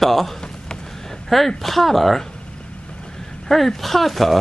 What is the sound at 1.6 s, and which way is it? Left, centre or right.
Speech, centre.